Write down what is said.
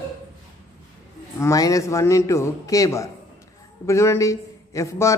Minus 1 into k bar. ఇప్పుడు చూడండి, F bar.